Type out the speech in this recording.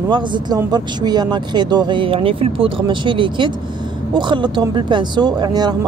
Noir، زدت لهم برك شوية nacré doré يعني في البودغ ماشي liquide، وخلطتهم بال pinceau، يعني راهم.